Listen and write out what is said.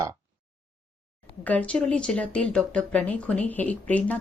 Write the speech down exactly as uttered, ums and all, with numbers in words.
गडचिरोली जिल्ह्यातील डॉक्टर प्रणय खुने हे एक प्रेरणा.